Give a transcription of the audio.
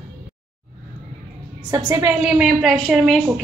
सबसे पहले मैं प्रेशर में कुकिंग